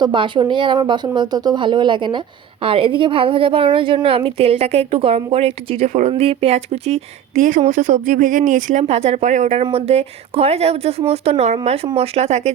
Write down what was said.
বাসন নেই, আর আমার বাসন মাজতে তো ভালোও লাগে না। আর এদিকে ভাত ভাজা বানানোর জন্য আমি তেলটাকে একটু গরম করে একটু জিরে ফোড়ন দিয়ে পেঁয়াজ কুচি দিয়ে সমস্ত সবজি ভেজে নিয়েছিলাম। ভাজার পরে ওটার মধ্যে ঘরে যা সমস্ত নর্মাল মশলা থাকে।